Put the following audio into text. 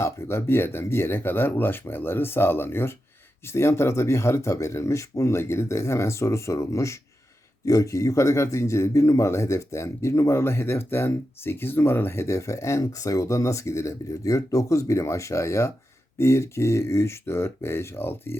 Yapıyorlar? Bir yerden bir yere kadar ulaşmaları sağlanıyor. İşte yan tarafta bir harita verilmiş. Bununla ilgili de hemen soru sorulmuş. Diyor ki yukarıdaki haritayı inceleyin. Bir numaralı hedeften 8 numaralı hedefe en kısa yolda nasıl gidilebilir diyor. 9 birim aşağıya 1, 2, 3, 4, 5, 6,